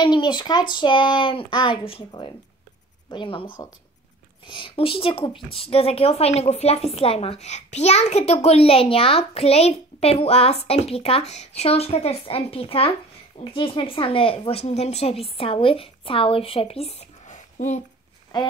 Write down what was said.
Nie mieszkacie. A, już nie powiem, bo nie mam ochoty. Musicie kupić do takiego fajnego fluffy slime'a piankę do golenia, klej PWA z Empika, książkę też z Empika, gdzie jest napisany właśnie ten przepis cały przepis.